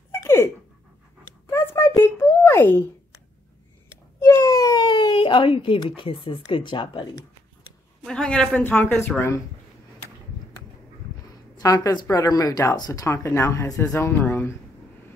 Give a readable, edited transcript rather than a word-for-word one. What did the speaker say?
Look it. That's my big boy. Yay! Oh, you gave it kisses. Good job, buddy. We hung it up in Tonka's room. Tonka's brother moved out, so Tonka now has his own room.